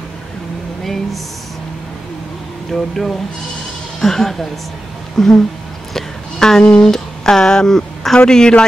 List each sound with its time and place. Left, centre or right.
2.7 s speech: centre
5.9 s music: centre
6.8 s speech: centre